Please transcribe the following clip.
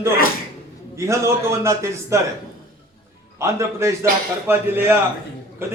ಇಹಲೋಕವನ್ನ ತ್ಯಜಿಸ್ತಾರೆ. ಆಂಧ್ರ ಪ್ರದೇಶದ ಕಡಪ ಜಿಲ್ಲೆಯ.